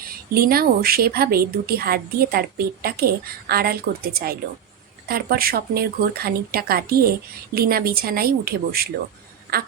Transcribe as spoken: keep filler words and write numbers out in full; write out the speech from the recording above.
লিনাও সেভাবে দুটি হাত দিয়ে তার পেটটাকে আড়াল করতে চাইল। তারপর স্বপ্নের ঘোর খানিকটা কাটিয়ে লিনা বিছানায় উঠে বসল।